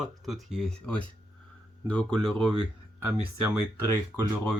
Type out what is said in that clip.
Тут є ось двокольорові, а місцями й три кольорові.